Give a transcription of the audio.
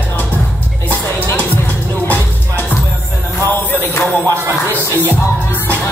They say niggas is the new bitches, might as well send them home so they go and wash my dish and you owe me some money.